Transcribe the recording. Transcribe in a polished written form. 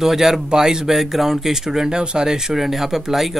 2022 background के student हैं, वो सारे स्टूडेंट यहाँ पे अप्लाई कर।